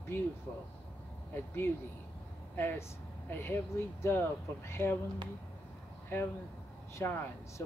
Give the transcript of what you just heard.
Beautiful as beauty, as a heavenly dove from heaven shines. So.